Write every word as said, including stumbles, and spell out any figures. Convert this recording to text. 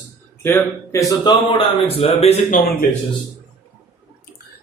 Clear? Okay, so thermodynamicsல basic nomenclatures.